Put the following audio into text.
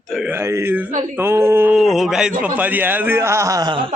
તો ગાઈસ, ઓ ગાઈસ, પપ્પાજી આયા છે. આ.